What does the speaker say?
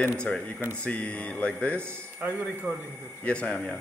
Into it. You can see like this. Are you recording this? Yes, I am, yeah.